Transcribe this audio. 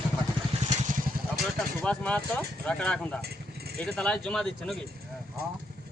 তারপর একটা সুভাষ মাহাতো, রাকড়াখন্দা। এটা তাহলে জমা দিচ্ছে নাকি? হ্যাঁ।